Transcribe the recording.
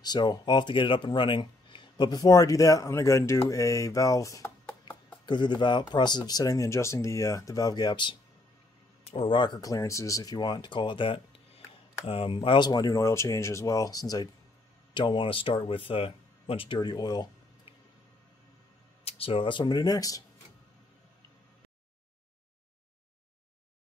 So I'll have to get it up and running. But before I do that, I'm going to go ahead and do a valve, go through the valve process of setting and adjusting the valve gaps, or rocker clearances if you want to call it that. I also want to do an oil change as well, since I don't want to start with a bunch of dirty oil. So that's what I'm going to do next.